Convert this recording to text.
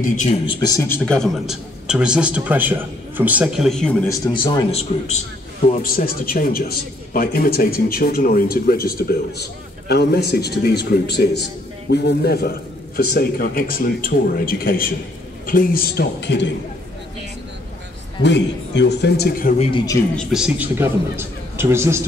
Jews beseech the government to resist to pressure from secular humanist and Zionist groups who are obsessed to change us by imitating children-oriented register bills. Our message to these groups is, we will never forsake our excellent Torah education. Please stop kidding. We, the authentic Haredi Jews, beseech the government to resist.